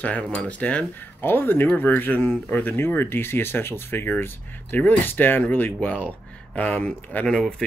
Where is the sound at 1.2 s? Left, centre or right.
Left.